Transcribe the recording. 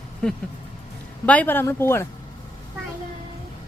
By പറ, നമ്മൾ പോവാണ്.